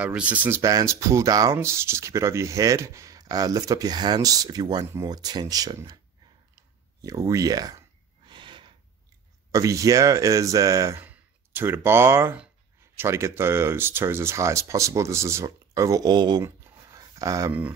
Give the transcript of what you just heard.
Resistance bands, pull downs, just keep it over your head. Lift up your hands if you want more tension. Oh yeah. Over here is a toe to bar. Try to get those toes as high as possible. This is overall.